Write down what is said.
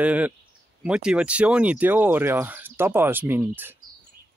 Motivatsiooniteooria tabas mind.